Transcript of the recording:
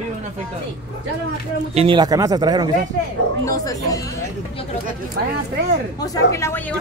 Sí. Y ni las canastas trajeron quizás. No sé si. Yo creo que aquí. Vayan a traer. O sea que el agua llegó.